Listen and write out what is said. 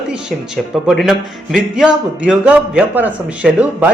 జ్యోతిష్యం చెప్పబడిన. విద్యా, ఉద్యోగ, వ్యాపార సమస్యలు,